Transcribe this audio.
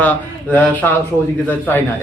সহযোগিতা চাই না।